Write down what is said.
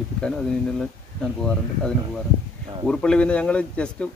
അതിനുള്ള ഞാൻ പോകാറുണ്ട്, അതിന് പോകാറുണ്ട്. ഊർപ്പള്ളി പിന്നെ ഞങ്ങൾ ജസ്റ്റ്